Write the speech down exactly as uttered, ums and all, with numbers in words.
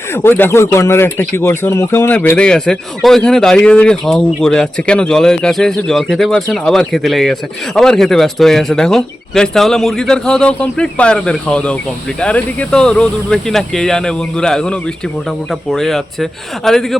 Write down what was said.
ওই দেখো, ওই কর্নারে একটা কি করছে, ওর মুখে মনে হয় বেঁধে গেছে। ও এখানে দাঁড়িয়ে দাঁড়িয়ে হা হু করে যাচ্ছে। কেন জলের কাছে এসে জল খেতে পারছে না, আবার খেতে লেগে গেছে, আবার খেতে ব্যস্ত হয়ে গেছে। দেখো গাইস, তাহলে মুরগিদের খাওয়া দাওয়া কমপ্লিট, পায়রাদের খাওয়া দাওয়া কমপ্লিট। আর এদিকে তো রোদ উঠবে কি না কে জানে বন্ধুরা, এখনো বৃষ্টি ফোঁটা ফোঁটা পড়ে যাচ্ছে। আর এদিকে।